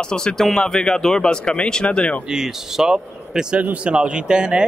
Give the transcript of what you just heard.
Basta você ter um navegador, basicamente, né, Daniel? Isso, só precisa de um sinal de internet.